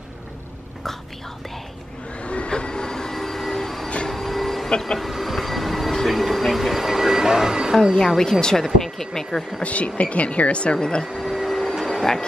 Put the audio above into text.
Coffee all day. See the pancake maker tomorrow. Oh yeah, we can show the pancake maker. Oh, they can't hear us over the back.